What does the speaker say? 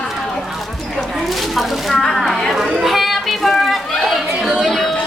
ขอบคุณค่ะ Happy birthday to you.